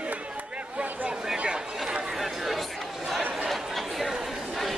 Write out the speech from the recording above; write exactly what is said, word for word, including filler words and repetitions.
We have front row for you guys.